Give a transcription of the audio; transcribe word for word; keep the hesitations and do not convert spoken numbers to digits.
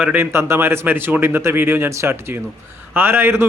രുടെയും തന്തമാരെ സ്മരിച്ചുകൊണ്ട് ഇന്നത്തെ വീഡിയോ ഞാൻ സ്റ്റാർട്ട് ചെയ്യുന്നു. ആരായിരുന്നു?